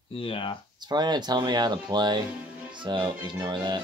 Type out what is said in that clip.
Yeah. It's probably gonna tell me how to play, so ignore that.